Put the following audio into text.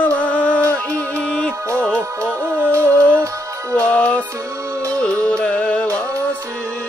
わい頬忘れはし。